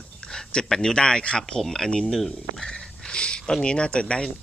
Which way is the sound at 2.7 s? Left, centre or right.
Centre.